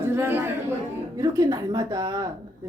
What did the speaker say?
이렇게 날마다.